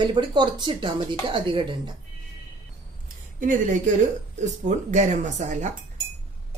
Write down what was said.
മല്ലിപ്പൊടി കുറച്ചിട്ടാൽ മതിയിട്ട്, അധികം ഇടണ്ട. ഇനി ഇതിലേക്ക് ഒരു സ്പൂൺ ഗരം മസാല.